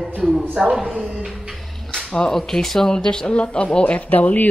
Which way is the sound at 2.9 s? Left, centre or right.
Centre.